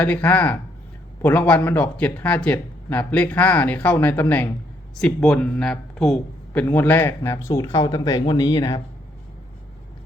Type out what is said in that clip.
เลข 5 ผลรางวัลมันดอก 757นะครับเลข5เนี่ยเข้าในตำแหน่ง 10 บนนะครับถูกเป็นงวดแรกนะครับ สูตรเข้าตั้งแต่งวดนี้นะครับ